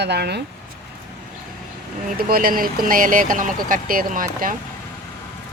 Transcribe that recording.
അതാണ്. ഇതുപോലെ നിൽക്കുന്ന ഇലയൊക്കെ നമുക്ക് കട്ട് ചെയ്ത് മാറ്റാം.